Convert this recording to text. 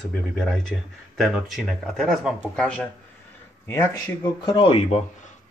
Sobie wybierajcie ten odcinek. A teraz Wam pokażę, jak się go kroi, bo